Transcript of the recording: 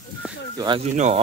So as you know,